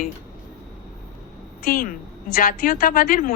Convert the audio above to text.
৩. জাতীয়তাবাদের।